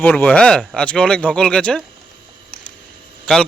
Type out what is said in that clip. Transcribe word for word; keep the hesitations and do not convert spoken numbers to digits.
পড়বো। হ্যাঁ, আজকে অনেক ধকল গেছে, কাল।